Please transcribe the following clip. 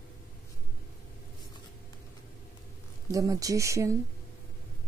The Magician.